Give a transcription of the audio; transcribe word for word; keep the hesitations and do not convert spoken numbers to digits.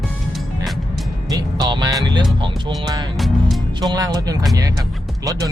นะครับนี่ต่อมาในเรื่องของช่วงล่าง ช่วงล่างรถยนต์คันนี้ครับ รถยนต์